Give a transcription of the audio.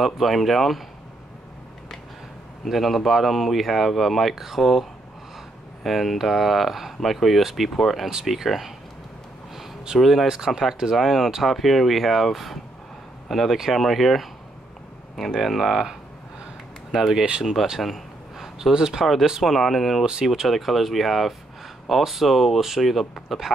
Up, volume down. And then on the bottom we have a mic hole and micro USB port and speaker. So really nice compact design. On the top here we have another camera here, and then navigation button. So let's just power this one on, and then we'll see which other colors we have. Also, we'll show you the